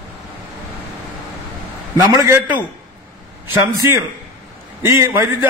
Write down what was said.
നമ്മൾ കേട്ടു, ഷംസീർ ഈ വൈദ്യുതി.